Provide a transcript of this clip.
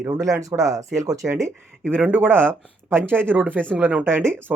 రెండు ల్యాండ్స్ కూడా సేల్కి వచ్చాయండి. ఇవి రెండు కూడా పంచాయతీ రోడ్డు ఫేసింగ్లోనే ఉంటాయండి. సో